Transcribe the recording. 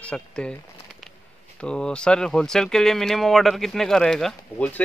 सकते हैं। तो सर होलसेल के लिए मिनिमम ऑर्डर कितने का रहेगा? होलसेल।